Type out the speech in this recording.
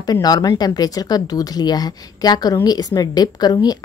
पे normal temperature का दूध लिया है। क्या करूँगी, इसमें डिप करूँगी।